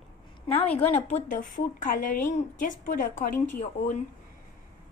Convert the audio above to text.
Now we're going to put the food coloring. Just put according to your own.